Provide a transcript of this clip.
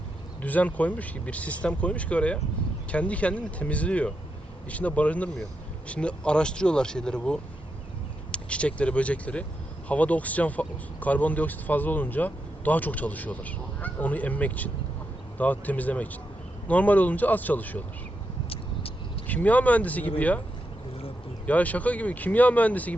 Düzen koymuş ki, bir sistem koymuş ki oraya. Kendi kendini temizliyor. İçinde barındırmıyor. Şimdi araştırıyorlar şeyleri, bu çiçekleri, böcekleri. Havada oksijen, karbondioksit fazla olunca daha çok çalışıyorlar. Onu emmek için. Daha temizlemek için. Normal olunca az çalışıyorlar. Kimya mühendisi gibi ya. Ya şaka gibi, kimya mühendisi gibi.